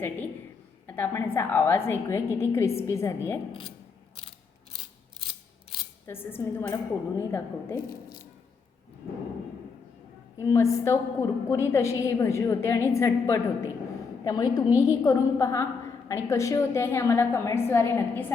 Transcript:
साठी. आता आपण याचा आवाज ऐकूया, किती क्रिस्पी झाली आहे. तसेच मी तुम्हाला खोलूनही दाखवते. ही मस्त कुरकुरीत अशी ही भजी होते आणि झटपट होते. त्यामुळे तुम्हीही करून पहा आणि कशी होते हे आम्हाला कमेंट्सद्वारे नक्की सांगा.